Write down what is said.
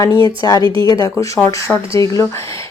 বানিয়েছে। আর এদিকে দেখো শর্ট শর্ট যেগুলো